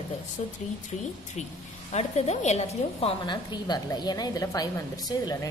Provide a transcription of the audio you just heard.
So 3 3 3. அடுத்தது எல்லாத்துலேயும் காமனாக 3 வரல, ஏன்னா இதில் 5 வந்துருச்சு, இதில்.